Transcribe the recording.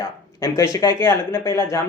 એમ કહી શકાય કે આ લગ્ન પહેલા જામ.